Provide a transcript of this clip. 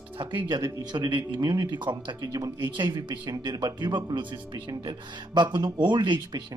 থাকে, যাদের শরীরের ইমিউনিটি কম থাকে, যেমন HIV পেশেন্টদের বা টিউবারকুলোসিস পেশেন্টের বা কোনো ওল্ড এজ patient.